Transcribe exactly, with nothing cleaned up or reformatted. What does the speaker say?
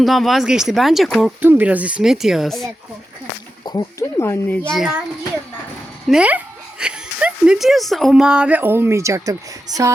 Bundan vazgeçti. Bence korktun biraz İsmet Yağız. Evet, korkarım. Korktun mu anneciğim? Yalancıyım ben. Ne? Ne diyorsun? O mavi olmayacaktı. Sağ.